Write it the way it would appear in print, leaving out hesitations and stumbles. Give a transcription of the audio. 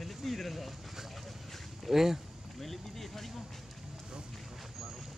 អេ។